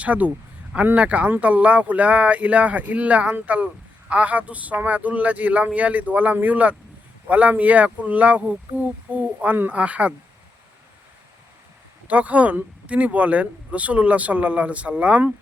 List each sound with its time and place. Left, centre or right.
0.0 s speech: centre
12.0 s speech: centre